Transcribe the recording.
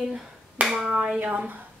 My